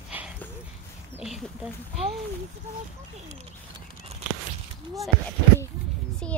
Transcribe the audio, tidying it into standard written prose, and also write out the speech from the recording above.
And Oh, you took my pocket. So yeah, can you see?